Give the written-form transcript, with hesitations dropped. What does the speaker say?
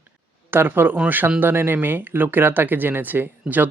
তারপর অনুসন্ধানে নেমে লোকেরা তাকে জেনেছে। যত।